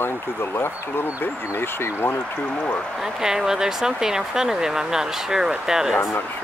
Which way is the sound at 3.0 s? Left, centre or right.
Centre.